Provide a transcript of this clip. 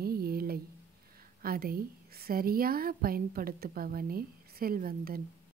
ஏழை, அதை சரியாக பயன்படுத்துபவனே செல்வந்தன்.